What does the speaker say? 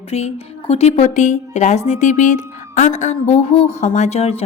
কোটিপতি, ৰাজনীতিবিদ, আন আন বহু সমাজৰ।